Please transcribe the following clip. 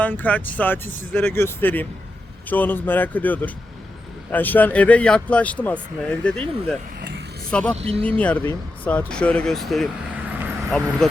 An kaç saati sizlere göstereyim. Çoğunuz merak ediyordur. Yani şu an eve yaklaştım aslında. Evde değilim de. Sabah bindiğim yerdeyim. Saati şöyle göstereyim. Abi burada.